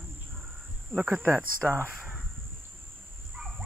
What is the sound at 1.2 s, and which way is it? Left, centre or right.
Speech, right.